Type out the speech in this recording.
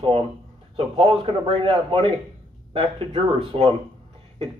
So Paul's going to bring that money back to Jerusalem. It